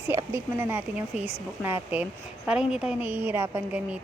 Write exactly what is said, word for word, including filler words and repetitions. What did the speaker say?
I-update muna natin yung Facebook natin para hindi tayo nahihirapan gamitin.